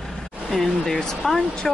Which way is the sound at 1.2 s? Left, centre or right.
Left.